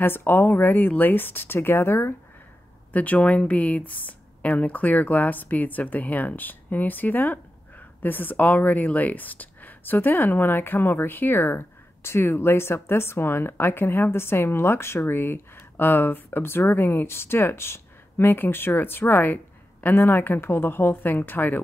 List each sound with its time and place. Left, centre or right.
0.0 s speech: left
2.9 s speech: left